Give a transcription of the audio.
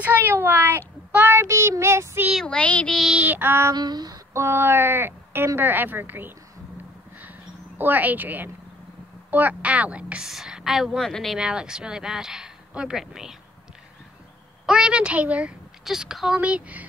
Tell you why. Barbie, Missy, Lady, or Ember Evergreen. Or Adrian. Or Alex. I want the name Alex really bad. Or Brittany. Or even Taylor. Just call me.